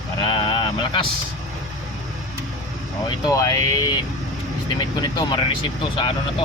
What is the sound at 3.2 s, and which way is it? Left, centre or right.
Speech, centre.